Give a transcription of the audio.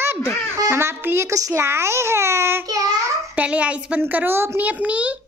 हम आपके लिए कुछ लाए हैं। क्या? पहले आइस बंद करो अपनी अपनी।